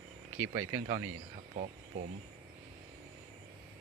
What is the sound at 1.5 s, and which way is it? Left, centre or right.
Speech, right.